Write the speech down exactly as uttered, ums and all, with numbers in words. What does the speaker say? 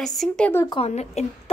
Dressing table corner ఎంత.